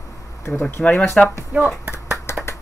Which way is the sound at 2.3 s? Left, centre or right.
Left.